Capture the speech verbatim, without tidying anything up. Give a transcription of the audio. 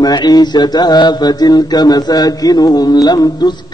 معيشتها فتلك مساكنهم لم تسكن.